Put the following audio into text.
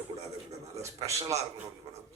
கூடாதுன்றதுனால ஸ்பெஷலாக இருக்கணும் அப்படின்னு.